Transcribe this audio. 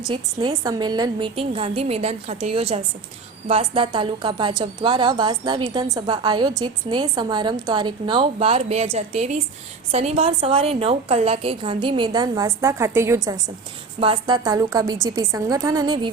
આયોજિત સ્નેહ સંમેલન મીટિંગ ગાંધી મેદાન ખાતે યોજાશે. વાંસદા તાલુકા ભાજપ દ્વારા વાંસદા વિધાનસભા આયોજિત સ્નેહ સમારંભ તારીખ 9/12/2023 શનિવાર સવારે 9 કલાકે ગાંધી મેદાન, વાંસદા ખાતે યોજાશે. વાંસદા તાલુકા બીજેપી સંગઠન અને